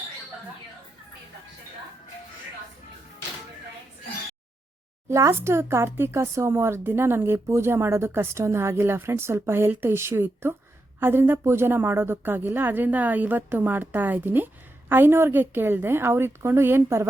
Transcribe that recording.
Last Kartika ಸೋಮವಾರದ ದಿನ ನನಗೆ ಪೂಜೆ ಮಾಡೋದಕ್ಕೆ ಅಷ್ಟೊಂದು ಆಗಿಲ್ಲ ಫ್ರೆಂಡ್ಸ್. ಸ್ವಲ್ಪ ಹೆಲ್ತ್ ಇಶ್ಯೂ ಇತ್ತು, ಅದರಿಂದ ಪೂಜೆನ ಮಾಡೋದಕ್ಕಾಗಿಲ್ಲ. ಅದರಿಂದ ಇವತ್ತು ಮಾಡ್ತಾ ಇದ್ದೀನಿ. ಐನೋರ್ಗೆ ಕೇಳಿದೆ, ಅವ್ರು ಇದ್ಕೊಂಡು ಏನು ಪರವಾಗಿಲ್ಲ.